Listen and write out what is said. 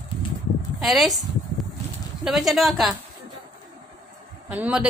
Iris, sudah baca doa kah? Mami mau.